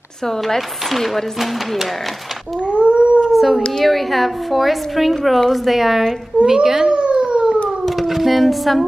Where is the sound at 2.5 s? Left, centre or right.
Right.